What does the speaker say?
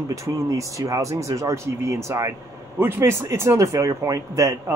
Between these two housings, there's RTV inside, which basically, it's another failure point that